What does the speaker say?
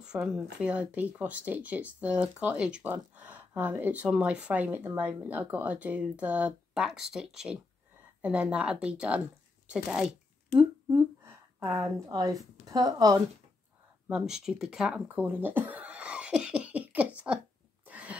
From VIP Cross Stitch. It's the cottage one. It's on my frame at the moment. I've got to do the back stitching and then that'll be done today. And I've put on Mum's stupid cat, I'm calling it. Because